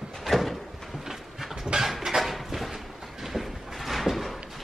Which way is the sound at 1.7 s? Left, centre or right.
Centre.